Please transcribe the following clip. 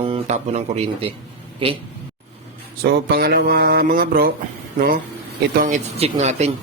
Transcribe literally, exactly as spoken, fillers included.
Tapon ng kuryente. Okay? So pangalawa mga bro, no? Ito ang i-check natin.